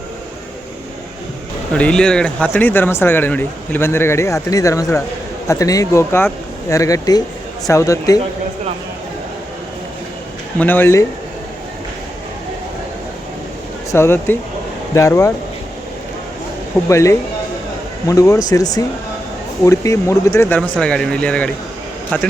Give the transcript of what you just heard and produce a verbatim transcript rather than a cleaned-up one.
ನೋಡಿ, ಇಲ್ಲಿರೋ ಗಾಡಿ ಅಥಣಿ ಧರ್ಮಸ್ಥಳ ಗಾಡಿ. ನೋಡಿ, ಇಲ್ಲಿ ಬಂದಿರೋ ಗಾಡಿ ಅಥಣಿ ಧರ್ಮಸ್ಥಳ, ಅಥಣಿ, ಗೋಕಾಕ್, ಯರಗಟ್ಟಿ, ಸವದತ್ತಿ, ಮುನವಳ್ಳಿ, ಸವದತ್ತಿ, ಧಾರವಾಡ, ಹುಬ್ಬಳ್ಳಿ, ಮುಂಡಗೋಡು, ಸಿರ್ಸಿ, ಉಡುಪಿ, ಮೂಡುಬಿದ್ರೆ, ಧರ್ಮಸ್ಥಳ ಗಾಡಿ. ನೋಡಿ, ಇಲ್ಲಿರೋ ಗಾಡಿ ಅಥಣಿ.